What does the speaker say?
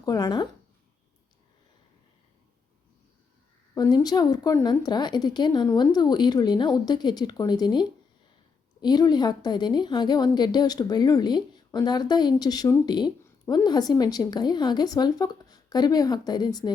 ಹುರ್ಕೊಳ್ಳೋಣ. ಒಂದು ನಿಮಿಷ ಹುರ್ಕೊಂಡ ನಂತರ ಇದಕ್ಕೆ ನಾನು ಒಂದು ಈರುಳ್ಳಿನ ಉದ್ದಕ್ಕೆ ಹೆಚ್ಚಿಟ್ಕೊಂಡಿದ್ದೀನಿ. ಈರುಳ್ಳಿ ಹಾಕ್ತಾಯಿದ್ದೀನಿ. ಹಾಗೆ ಒಂದು ಗೆಡ್ಡೆಯಷ್ಟು ಬೆಳ್ಳುಳ್ಳಿ, ಒಂದು ಅರ್ಧ ಇಂಚು ಶುಂಠಿ, ಒಂದು ಹಸಿಮೆಣಸಿನ್ಕಾಯಿ, ಹಾಗೆ ಸ್ವಲ್ಪ ಕರಿಬೇವು ಹಾಕ್ತಾಯಿದ್ದೀನಿ.